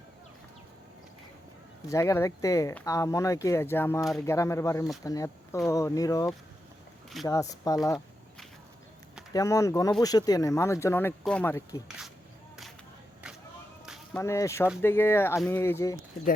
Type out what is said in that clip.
জায়গাটা দেখতে মনে হয় কি যে আমার গ্রামের বাড়ির মতন, এত নীরব, গাছপালা, তেমন গণবসতি নেই, মানুষজন অনেক কম আর কি। মানে সব দিকে আমি এই যে।